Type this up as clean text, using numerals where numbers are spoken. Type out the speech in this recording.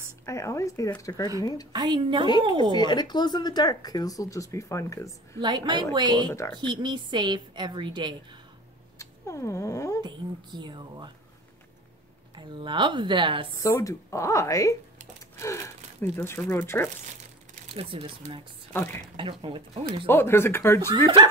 I always need extra guardian angels. I know. See, and it glows in the dark. Okay, this will just be fun because light my way, keep me safe every day. Aww. Thank you. I love this. So do I. Need those for road trips. Let's do this one next. Okay. I don't know what. Oh, there's a card.